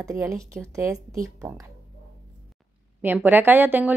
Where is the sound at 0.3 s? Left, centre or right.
Right.